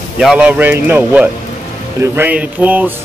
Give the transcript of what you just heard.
Y'all already know what. When it rains, it pours.